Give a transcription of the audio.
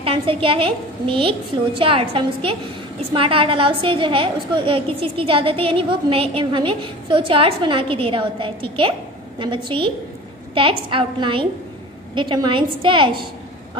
Answer क्या है? Make flow charts. हम उसके smart art allow से जो है उसको किस चीज़ की इजाज़त है, यानी वो हमें फ्लो चार्ट्स बना के दे रहा होता है, ठीक है। Number 3, text outline determines dash.